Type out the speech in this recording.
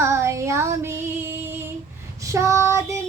আমি স্বাদ।